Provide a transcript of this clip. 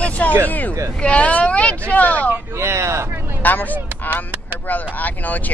It's all you. Go, Rachel. Yeah. I'm her brother. I can only cheer.